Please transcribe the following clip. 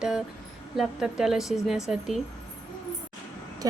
लागतात त्याला शिजण्यासाठी.